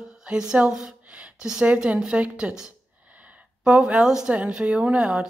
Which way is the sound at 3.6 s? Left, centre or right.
Right.